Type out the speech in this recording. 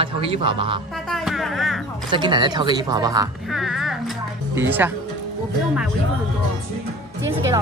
挑个衣服好不好？大大一样也很好。再给奶奶挑个衣服好不好？好。比一下。我不用买，我衣服很多。今天是给老。